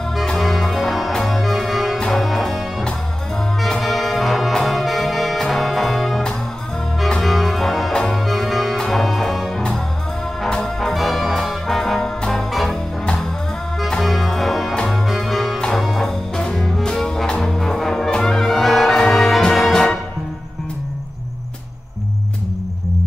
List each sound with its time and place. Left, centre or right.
0.4 s music: centre
3.6 s brass instrument: centre
4.6 s music: centre
8.2 s music: centre
10.6 s brass instrument: centre
12.2 s music: centre
12.4 s music: centre
13.0 s music: centre
14.0 s music: centre